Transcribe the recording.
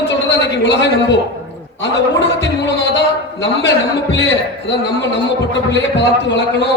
சொல்றதை இன்னைக்கு உலகம் நம்பும். அந்த ஊடகத்தின் மூலமா தான் நம்ம நம்ம பிள்ளைய, அதாவது நம்ம நம்ம பொட்ட பிள்ளைய பார்த்து வளர்க்கணும்.